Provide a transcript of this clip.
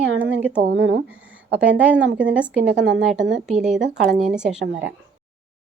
ആണെന്ന് എനിക്ക് തോന്നുന്നു. അപ്പോൾ എന്തായാലും നമുക്കിതിന്റെ സ്കിന്നൊക്കെ നന്നായിട്ടൊന്ന് പീൽ ചെയ്ത് കളഞ്ഞതിന് ശേഷം വരാം.